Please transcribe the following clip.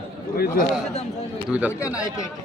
দুই দাঁত।